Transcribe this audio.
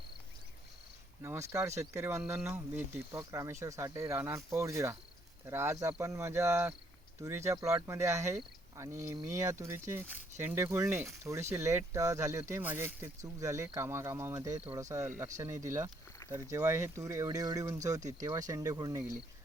नमस्कार शेतकरी बांधवांनो, मी दीपक रामेश्वर साठे, राहणार पौडजिरा. तर आज आपण माझ्या तुरीच्या प्लॉटमध्ये आहे आणि मी या तुरीची शेंडे खुडणे थोडीशी लेट झाली होती. माझी एक ते चूक झाली, कामाकामामध्ये थोडंसं लक्ष नाही दिलं. तर जेव्हा हे तूर एवढी एवढी उंच होती तेव्हा शेंडे खुडणे गेली.